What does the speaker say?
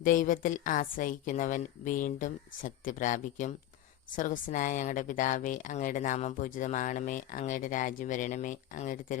ദൈവത്തിൽ ആശ്രയിക്കുന്നവൻ വീണ്ടും ശക്തി പ്രാപിക്കും. സ്വർഗസ്ഥനായ ഞങ്ങളുടെ പിതാവേ, അങ്ങയുടെ നാമം പൂജിതമാകണമേ. അങ്ങയുടെ രാജ്യം വരണമേ. അങ്ങയുടെ